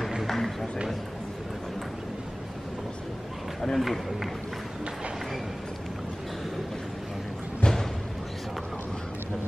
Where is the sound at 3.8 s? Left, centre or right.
Centre.